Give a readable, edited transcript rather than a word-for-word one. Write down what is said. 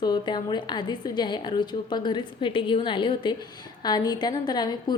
So त्यामुळे आधीच जे आहे आरोहीचे पप्पा घरीच फेटे घेऊन आले होते. आणि त्यानंतर आम्ही.